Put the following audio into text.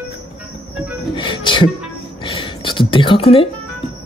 ちょっとでかくね？